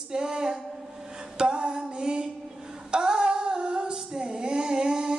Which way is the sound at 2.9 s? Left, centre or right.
Right.